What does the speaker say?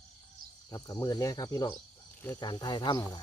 ครับกับมือเนี้ยครับพี่น้องในการถ่ายทำก็